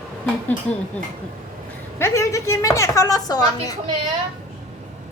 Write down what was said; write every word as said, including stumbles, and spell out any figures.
แมทธิวจะกินไหมเนี่ยข้าวรสสองเนี่ย Come here.